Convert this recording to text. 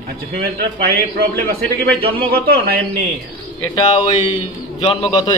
আচ্ছা, ফিমেলটার পায়ে প্রবলেম আছে। এটা কি ভাই জন্মগত না এমনি? এটা ওই জন্মগত।